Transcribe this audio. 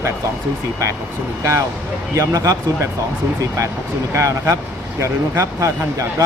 0820486019 ย้ำนะครับ 0820486019 นะครับ อย่าลืมนะครับ ถ้าท่านอยากได้